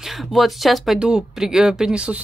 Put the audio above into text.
Вот, сейчас пойду принесу.